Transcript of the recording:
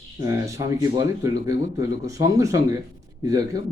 স্বামীকে বলে, ত্রৈলোক্যকে বলে, ত্রৈলোক্য সঙ্গে সঙ্গে হৃদয়কে।